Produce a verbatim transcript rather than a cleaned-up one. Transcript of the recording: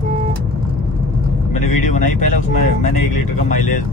मैंने वीडियो बनाई पहले, उसमें मैंने एक लीटर का माइलेज।